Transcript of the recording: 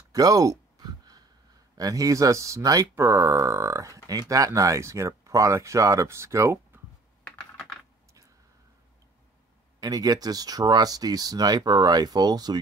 Skope. And he's a sniper. Ain't that nice? You get a product shot of Skope. And he gets his trusty sniper rifle, so he